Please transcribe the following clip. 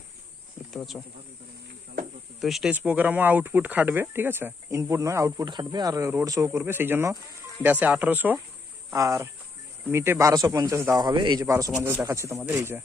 দেখতে পাচ্ছ। তো স্টেজ প্রোগ্রামও আউটপুট খাটবে, ঠিক আছে, ইনপুট নয় আউটপুট খাটবে, আর রোড শো করবে, সেই জন্য ব্যাসে 1800 আর মিটে 1250 দেওয়া হবে। এই যে 1250 দেখাচ্ছি তোমাদের, এই যে।